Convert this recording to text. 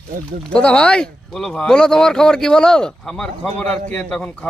তোতা ভাই বলো ভাই, বলো তোমার খবর কি বলো? আমার খবর আর কি, তখন।